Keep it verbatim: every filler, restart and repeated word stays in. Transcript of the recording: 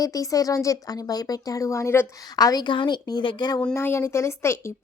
తీసే రంజిత్ అని భయపెట్టాడు అనిరుద్. అవి గాని నీ దగ్గర ఉన్నాయని తెలిస్తే.